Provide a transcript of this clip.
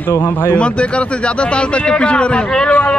तो हाँ भाई। तुमन तो एकर से ज्यादा साल तक के पिछड़े रहे हो।